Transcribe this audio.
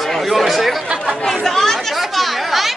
You want me to save it? He's on the spot.